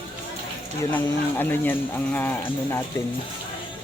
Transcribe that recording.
Yun ang ano niyan, ang ano natin.